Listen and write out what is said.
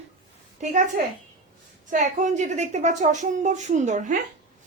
ঠিক আছে? তো এখন যেটা দেখতে পাচ্ছ অসম্ভব সুন্দর, হ্যাঁ।